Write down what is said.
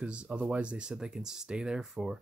Because otherwise they said they can stay there for